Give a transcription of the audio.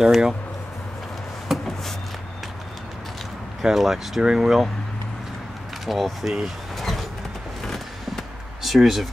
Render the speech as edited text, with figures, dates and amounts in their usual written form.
Stereo, Cadillac steering wheel, all the series of